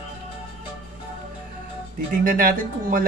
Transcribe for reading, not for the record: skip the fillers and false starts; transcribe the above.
Titingnan natin kung